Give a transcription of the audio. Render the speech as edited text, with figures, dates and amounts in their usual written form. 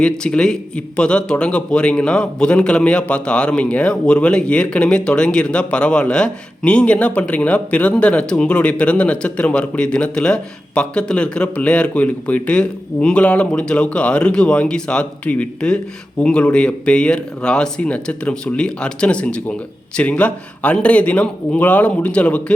முயற்சிகளை இப்போ தான் தொடங்க போகிறீங்கன்னா புதன்கிழமையாக பார்த்து ஆரம்பிங்க. ஒருவேளை ஏற்கனவே தொடங்கியிருந்தால் பரவாயில்ல. நீங்கள் என்ன பண்ணுறீங்கன்னா உங்களுடைய பிறந்த நட்சத்திரம் வரக்கூடிய தினத்தில் பக்கத்தில் இருக்கிற பிள்ளையார் கோயிலுக்கு போயிட்டு உங்களால் முடிஞ்ச அளவுக்கு அருகு வாங்கி சாற்றி விட்டு உங்களுடைய பெயர், ராசி, நட்சத்திரம் சொல்லி அர்ச்சனை செஞ்சுக்கோங்க. சரிங்களா? அன்றைய தினம் உங்களால் முடிஞ்ச அளவுக்கு.